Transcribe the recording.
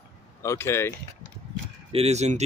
Okay, it is indeed.